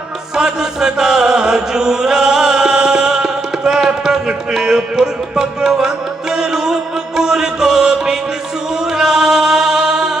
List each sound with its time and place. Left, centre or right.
0.3 s chant: centre
3.6 s a sound: centre
6.3 s music: centre
7.2 s mantra: centre
8.9 s music: centre